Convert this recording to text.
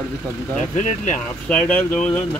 Definitely outsider जवळ जवळ.